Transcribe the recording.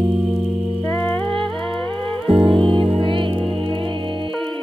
Set me free.